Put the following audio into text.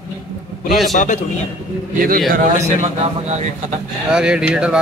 पुराने बाबे थोड़ी हैं। ये तो दराज से मंगा मंगा के खत्म। यार ये डिजिटल।